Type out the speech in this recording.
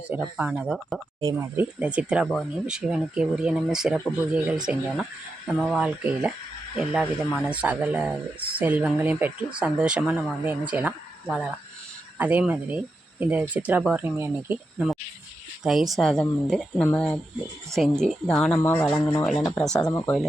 சிறப்பானதோ அதே மாதிரி இந்த சித்ரா பௌர்ணமி சிவனுக்கே உரிய நம்ம சிறப்பு பூஜைகள் செஞ்சோன்னா நம்ம வாழ்க்கையில் எல்லா விதமான சகல செல்வங்களையும் பெற்று சந்தோஷமாக நம்ம வந்து என்ன செய்யலாம், வாழலாம். அதே மாதிரி இந்த சித்ரா பௌர்ணமி அன்றைக்கி நம்ம தயிர் சாதம் வந்து நம்ம செஞ்சு தானமாக வழங்கணும், இல்லைன்னா பிரசாதமாக கோயிலில்.